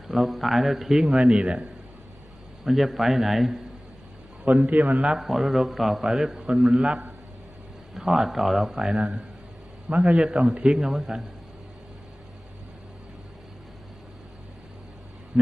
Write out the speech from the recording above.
เราตายแล้วทิ้งไว้นี่แหละ มันจะไปไหน คนที่มันรับมรดกต่อไปหรือคนมันรับ ทอดต่อเราไปนั่น มันก็จะต้องทิ้งกันเหมือนกัน